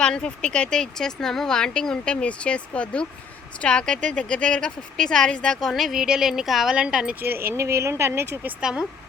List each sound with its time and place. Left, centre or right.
0.0 s speech: centre
7.2 s speech: right
8.6 s speech: centre